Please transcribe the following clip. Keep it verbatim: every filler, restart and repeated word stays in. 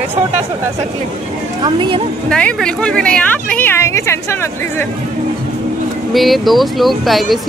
छोटा छोटा सा क्लिप। हम नहीं है ना? नहीं, बिल्कुल भी नहीं, आप नहीं आएंगे, टेंशन मत लीजिए। मेरे दोस्त लोग प्राइवेसी।